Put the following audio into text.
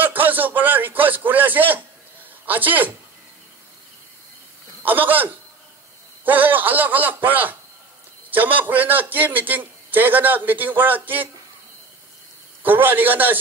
Council para request kuri ase. Aji ama khan Hoho alag alag para jama kurina ki meeting jai kana meeting para ki khobor ani kana ase.